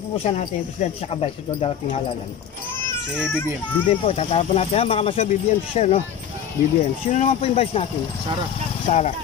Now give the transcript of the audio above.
Pupusan natin yung presidente sa kabay sa ito darating halalan. Si BBM. BBM po, tatara po natin ha, mga kamaso, BBM sir, no? BBM. Sino naman po yung vice natin? Sara. Sara.